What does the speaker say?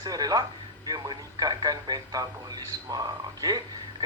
Adalah dia meningkatkan metabolisme. Okey.